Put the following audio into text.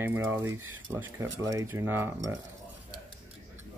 With all these flush cut blades or not, but.